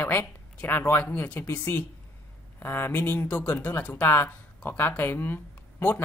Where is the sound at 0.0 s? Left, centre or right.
Left.